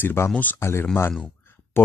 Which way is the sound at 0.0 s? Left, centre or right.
Left.